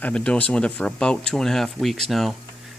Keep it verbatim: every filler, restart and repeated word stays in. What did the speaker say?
I've been dosing with it for about two and a half weeks now.